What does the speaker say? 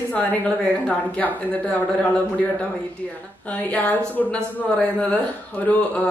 സാധനങ്ങൾ വേഗം കാണിക്കാം. എന്നിട്ട് അവിടെ ഒരാൾ മുടി വെട്ടാൻ വെയിറ്റ് ചെയ്യാണ്. ഈ ആൽപ്സ് ഗുഡ്നസ് എന്ന് പറയുന്നത് ഒരു